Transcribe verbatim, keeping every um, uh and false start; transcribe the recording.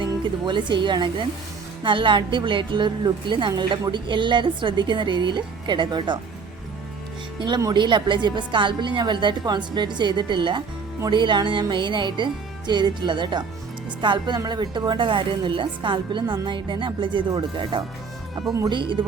നിങ്ങൾക്ക് ഇതുപോലെ ചെയ്യുകയാണെങ്കിൽ നല്ല അടിപൊളിയായിട്ടുള്ളൊരു ലുക്കിൽ നിങ്ങളുടെ മുടി എല്ലാവരും ശ്രദ്ധിക്കുന്ന രീതിയിൽ കിടക്കും കേട്ടോ. നിങ്ങൾ മുടിയിൽ അപ്ലൈ ചെയ്യുമ്പോൾ സ്കാൽപ്പിൽ ഞാൻ വലുതായിട്ട് കോൺസെൻട്രേറ്റ് ചെയ്തിട്ടില്ല, മുടിയിലാണ് ഞാൻ മെയിനായിട്ട് ചെയ്തിട്ടുള്ളത് കേട്ടോ. സ്കാൽപ്പ് നമ്മൾ വിട്ടുപോകേണ്ട കാര്യമൊന്നുമില്ല, സ്കാൽപ്പിൽ നന്നായിട്ട് തന്നെ അപ്ലൈ ചെയ്ത് കൊടുക്കുക കേട്ടോ. അപ്പോൾ മുടി ഇതുപോലെ.